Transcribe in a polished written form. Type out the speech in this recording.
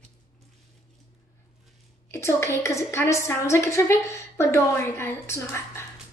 It's okay because it kind of sounds like it's ripping, but don't worry guys, it's not.